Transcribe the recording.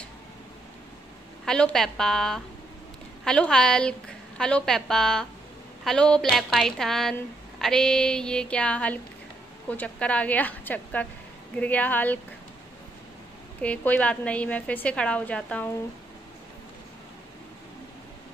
Hello Peppa, hello Hulk, hello Peppa, hello black python. अरे ये क्या, हल्क को चक्कर आ गया, चक्कर गिर गया हल्क के। कोई बात नहीं, मैं फिर से खड़ा हो जाता हूँ।